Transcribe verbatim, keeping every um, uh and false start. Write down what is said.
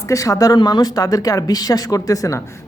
আজকে সাধারণ মানুষ তাদেরকে আর বিশ্বাস করতেছে না।